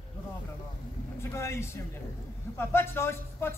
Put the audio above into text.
No dobra, no. Przekonaliście mnie. Baczność,